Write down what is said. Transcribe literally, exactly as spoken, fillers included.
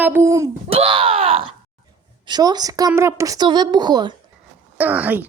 Бум! Ба! Що? Ця камера просто вибухла? Ай!